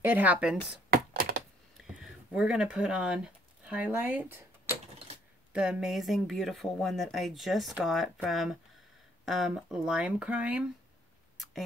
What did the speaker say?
It happens. We're going to put on highlight, the amazing, beautiful one that I just got from Lime Crime.